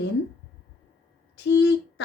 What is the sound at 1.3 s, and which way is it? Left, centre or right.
Speech, left.